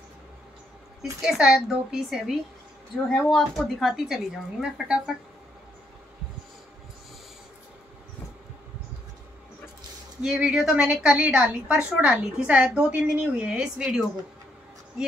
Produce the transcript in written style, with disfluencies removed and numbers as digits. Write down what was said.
इसके शायद दो पीस है अभी जो है वो आपको दिखाती चली जाऊंगी मैं फटाफट। ये वीडियो तो मैंने कल ही डाली, परसों डाली थी शायद, 2-3 दिन ही हुई है इस वीडियो को। ये।